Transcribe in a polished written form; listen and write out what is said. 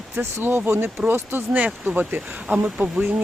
Це слово не просто знехтувати, а ми повинні.